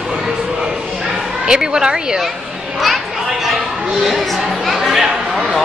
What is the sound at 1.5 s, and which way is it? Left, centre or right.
Speech, centre.